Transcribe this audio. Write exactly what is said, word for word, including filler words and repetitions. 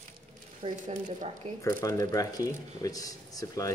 Profunda brachii. Profunda brachii, which supplies